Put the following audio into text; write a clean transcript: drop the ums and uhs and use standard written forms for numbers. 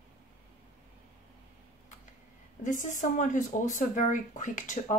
This is someone who's also very quick to